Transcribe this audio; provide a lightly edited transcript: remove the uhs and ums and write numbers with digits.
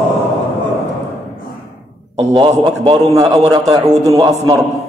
الله أكبر ما أورق عود وأثمر.